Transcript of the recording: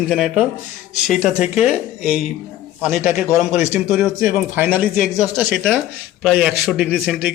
Generator, সেইটা থেকে এই পানিটাকে গরম করে স্টিম তৈরি হচ্ছে এবং ফাইনালি যে এক্সস্টটা সেটা প্রায় 100 ডিগ্রি সেন্টিগ্রেড।